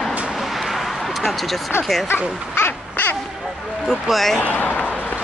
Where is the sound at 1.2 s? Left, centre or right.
Centre.